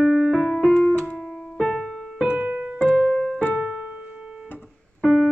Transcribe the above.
(no speech)